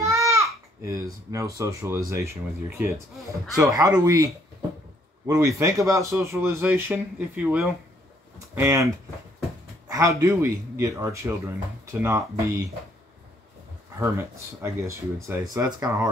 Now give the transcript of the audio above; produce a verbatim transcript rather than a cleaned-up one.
Is no socialization with your kids. So how do we, what do we think about socialization, if you will? And how do we get our children to not be hermits, I guess you would say? So that's kinda hard.